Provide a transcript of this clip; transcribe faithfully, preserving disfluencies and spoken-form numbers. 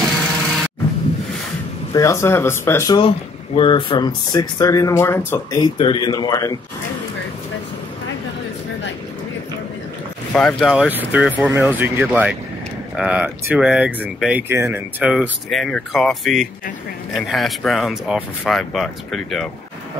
They also have a special. We're from six thirty in the morning till eight thirty in the morning. Early bird special, five dollars for like three or four meals. Five dollars for three or four meals. You can get like uh, two eggs and bacon and toast and your coffee hash browns. And hash browns, all for five bucks. Pretty dope.